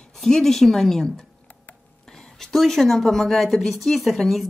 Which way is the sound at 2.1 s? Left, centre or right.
Centre.